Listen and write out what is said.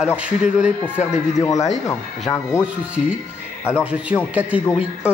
Alors je suis désolé pour faire des vidéos en live, j'ai un gros souci. Alors je suis en catégorie E.